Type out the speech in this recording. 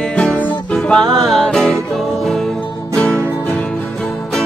Parito.